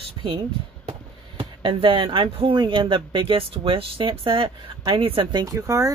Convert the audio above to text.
Pink. And then I'm pulling in the Biggest Wish stamp set. I need some thank you cards.